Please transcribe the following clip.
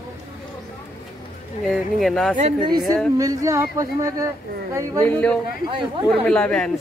ये नहीं है ना, खड़ी है। मिल जाए आपस में के कई बार मिल लो, उर्मिला बहन।